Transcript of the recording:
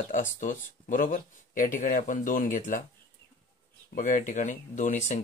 असतोच, बरोबर. या ठिकाणी आपण 2 घेतला. बघा या ठिकाणी दोन्ही संख्या.